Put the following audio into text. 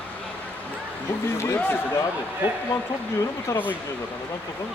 Bu bilgi eksikliği abi. Top bulan top yönü bu tarafa gidiyor zaten. Adam topa.